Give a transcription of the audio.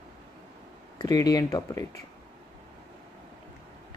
Gradient operator.